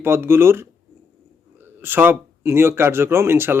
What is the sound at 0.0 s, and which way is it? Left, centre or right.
Speech, right.